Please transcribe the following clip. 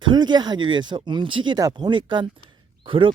털게 하기 위해서 움직이다 보니까.